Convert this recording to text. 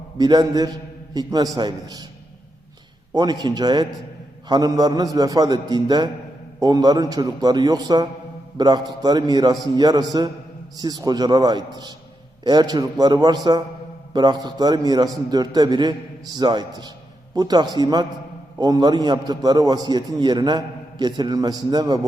bilendir, hikmet sahibidir. 12. ayet. Hanımlarınız vefat ettiğinde onların çocukları yoksa bıraktıkları mirasın yarısı siz kocalara aittir. Eğer çocukları varsa bıraktıkları mirasın dörtte biri size aittir. Bu taksimat onların yaptıkları vasiyetin yerine getirilmesinden ve